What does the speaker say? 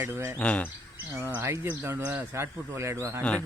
விளையாடுவேன், high jump தாண்டுவேன், shot put விளையாடுவேன், 100.